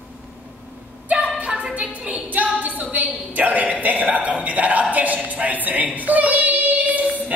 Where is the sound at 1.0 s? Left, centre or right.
Right.